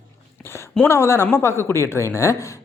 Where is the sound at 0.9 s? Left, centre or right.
Left.